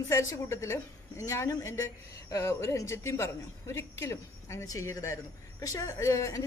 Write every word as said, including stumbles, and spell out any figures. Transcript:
സംസാരിച്ച കൂട്ടത്തിൽ ഞാനും എന്റെ ഒരു അനുജത്തിയും പറഞ്ഞു, ഒരിക്കലും അങ്ങനെ ചെയ്യരുതായിരുന്നു. പക്ഷേ എന്റെ.